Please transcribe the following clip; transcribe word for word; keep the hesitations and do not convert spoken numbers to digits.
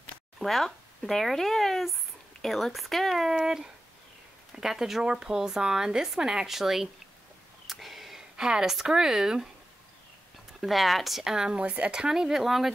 Well, there it is. It looks good. I got the drawer pulls on. This one actually had a screw that um, was a tiny bit longer.